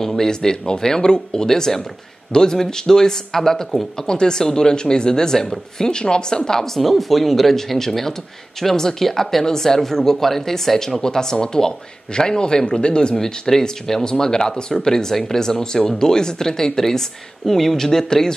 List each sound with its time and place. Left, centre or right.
0.0 s speech: centre
6.8 s speech: centre
11.0 s speech: left
13.2 s speech: centre